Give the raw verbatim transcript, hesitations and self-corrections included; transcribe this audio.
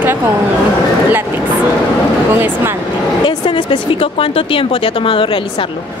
Con látex, con esmalte. Este en específico, ¿cuánto tiempo te ha tomado realizarlo?